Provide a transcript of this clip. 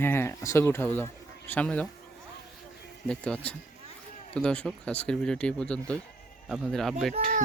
হ্যাঁ, ছবি উঠাবো, যাও সামনে যাও। দেখতে পাচ্ছেন। তো দর্শক, আজকের ভিডিওটি এই পর্যন্তই। আপনাদের আপডেট।